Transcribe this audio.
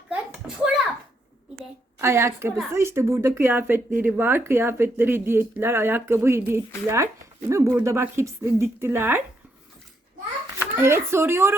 Çorap. Bir de. Ayakkabısı işte burada kıyafetleri var. Kıyafetleri hediye ettiler. Ayakkabı hediye ettiler. Değil mi? Burada bak hepsini diktiler. Evet, soruyorum.